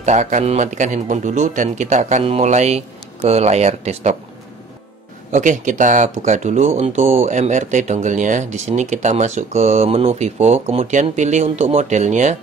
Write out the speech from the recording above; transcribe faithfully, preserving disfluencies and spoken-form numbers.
Kita akan matikan handphone dulu dan kita akan mulai ke layar desktop. Oke, kita buka dulu untuk M R T dongle-nya. Di sini kita masuk ke menu Vivo, kemudian pilih untuk modelnya.